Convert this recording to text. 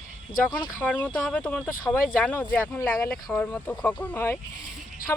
যখন খাওয়ার মতো হবে, তোমরা তো সবাই জানো যে এখন লাগালে খাওয়ার মতো কখন হয়।